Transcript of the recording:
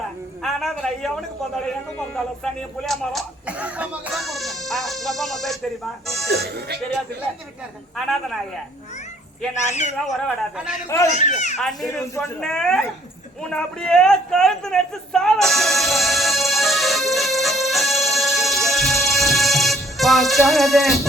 ஆனா அது எவனுக்கு பிறந்தாலும் எங்க பிறந்தாலும் சனி புளியா மரம். அப்பா அம்மாவுக்கு தான் பிறந்தேன். உங்க அப்பா அம்மா பேர் தெரியுமா? தெரியாது இல்ல? அனாதை நாய என்ன அண்ணிலாம் உறவாடாத. அண்ணின்னு சொன்ன உன்னை அப்படியே கழுத்து நடிச்சு சாவ. பார்க்காத.